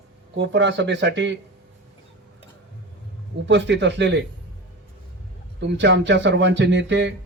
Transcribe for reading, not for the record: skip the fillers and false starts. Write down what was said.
कोपरा सभेसाठी उपस्थित असलेले तुमच्या आमच्या सर्वांचे नेते.